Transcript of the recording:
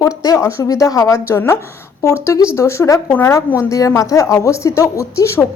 করতে অসুবিধা হওয়ার জন্য পর্তুগিজ দস্যুরা কোনারক মন্দিরের মাথায় অবস্থিত অতি।